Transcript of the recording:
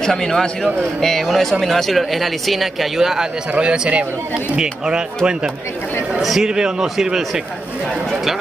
Aminoácidos, uno de esos aminoácidos es la lisina, que ayuda al desarrollo del cerebro. Bien, ahora cuéntame, ¿sirve o no sirve el SEC? Claro.